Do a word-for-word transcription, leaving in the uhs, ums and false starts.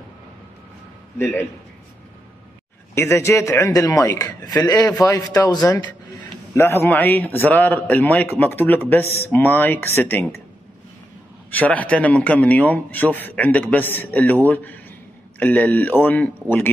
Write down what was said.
للعلم. إذا جيت عند المايك في ال إيه خمسة آلاف، لاحظ معي زرار المايك مكتوب لك بس mic setting. شرحت أنا من كم من يوم. شوف عندك بس اللي هو ال on.